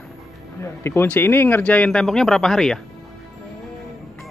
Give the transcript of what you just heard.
Dikunci. Ini ngerjain temboknya berapa hari ya?